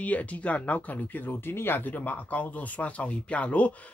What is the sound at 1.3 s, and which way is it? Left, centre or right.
Speech, left.